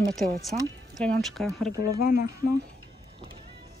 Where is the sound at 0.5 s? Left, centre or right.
Right.